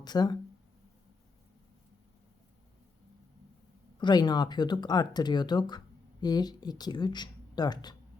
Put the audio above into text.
Burayı ne yapıyorduk? Arttırıyorduk. 1, 2, 3, 4.